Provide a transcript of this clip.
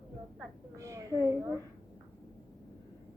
Şöyle.